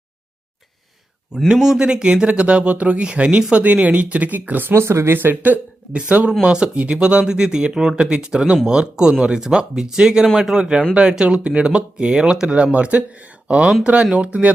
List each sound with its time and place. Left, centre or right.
1.5 s speech: centre; by 4.7 s right
4.7 s speech: right
5.4 s speech: right